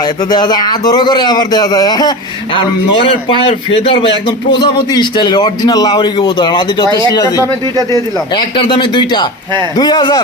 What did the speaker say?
এত দেখা যায় আদরও করে আবার দেখা যায়, হ্যাঁ? আর নরের পায়ের ফেদার ভাই একদম প্রজাপতি স্টাইলের অরিজিনাল লাহোরি কবুতর। আর মাদিটা হচ্ছে সিরাজি। দামে দুইটা দিয়ে দিলাম। একটার দামে দুইটা। হ্যাঁ। 2000।